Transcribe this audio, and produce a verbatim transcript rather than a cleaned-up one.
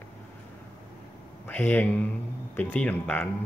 แห้งเป็นสีน้ำตาล